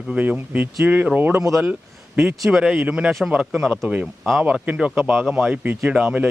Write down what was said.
യും പീച്ചി റോഡ് മുതൽ പീച്ചി വരെ ഇലുമിനേഷൻ വർക്ക് നടത്തുകയും ആ വർക്കിന്റെ ഒക്കെ ഭാഗമായി പീച്ചി ഡാമിലെ